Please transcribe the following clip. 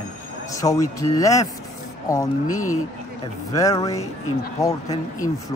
So it left on me a very important influence.